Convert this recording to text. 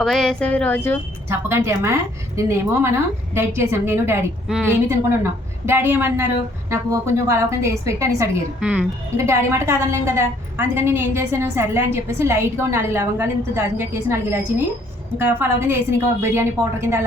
వేసావు రోజు? చెప్పకంటే అమ్మా, నిన్నేమో మనం డైట్ చేసాం, నేను డాడీ ఏమీ తినకుండా ఉన్నాం. డాడీ ఏమన్నారు, నాకు కొంచెం పలావ్ కింద వేసి పెట్టి అనేసి అడిగారు. ఇంకా డాడీ మాట కాదనలేం కదా, అందుకని నేను ఏం చేశాను, సర్లే అని చెప్పేసి లైట్గా 4 లవంగాలు ఇంత దాల్చిన చెక్క వేసి 4 ఇలాచిని ఇంకా పలావ్ కింద వేసి ఇంకా బిర్యానీ పౌడర్ కింద.